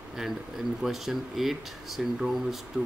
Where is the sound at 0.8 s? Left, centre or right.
Centre.